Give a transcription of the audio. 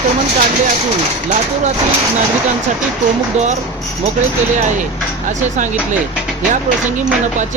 अतिक्रमण काढले असून लातूरातील नागरिकांसाठी प्रमुख द्वार मोकळे केले आहे, असे सांगितले. या प्रसंगी मनपाचे.